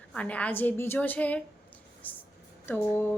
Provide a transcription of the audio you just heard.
અને આજે બીજો છે તો.